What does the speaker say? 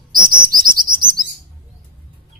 (no speech)